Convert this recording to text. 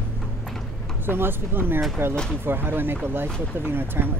So most people in America are looking for, how do I make a life worth living in retirement?